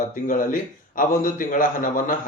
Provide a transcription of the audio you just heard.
ತಿಂಗಳಲ್ಲಿ ಆ ಒಂದು ತಿಂಗಳ ಹಣವನ್ನ.